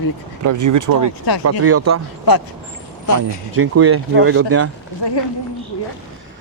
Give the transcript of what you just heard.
Prawdziwy człowiek. Tak, Patriota? Tak. Panie, dziękuję, miłego dnia. Wzajemnie dziękuję.